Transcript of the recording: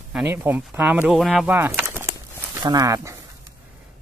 อันนี้ผมพามาดูนะครับว่า ขนาด